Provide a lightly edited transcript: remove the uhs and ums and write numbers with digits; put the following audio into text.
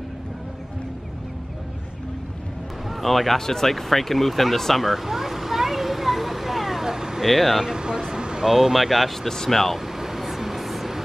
Oh my gosh, it's like Frankenmuth in the summer. Yeah. Oh my gosh, the smell.